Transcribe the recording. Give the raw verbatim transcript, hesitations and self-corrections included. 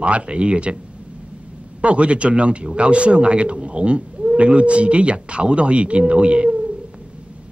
麻地嘅啫。不過佢就盡量調校雙眼嘅瞳孔，令到自己日頭都可以見到嘢。